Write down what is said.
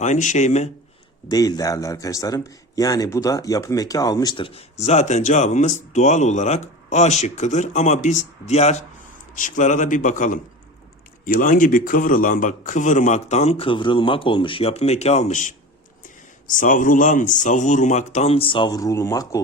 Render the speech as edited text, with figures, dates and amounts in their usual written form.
Aynı şey mi? Değil değerli arkadaşlarım. Yani bu da yapım eki almıştır. Zaten cevabımız doğal olarak A şıkkıdır ama biz diğer şıklara da bir bakalım. Yılan gibi kıvrılan, bak kıvırmaktan kıvrılmak olmuş. Yapım eki almış. Savrulan, savurmaktan savrulmak.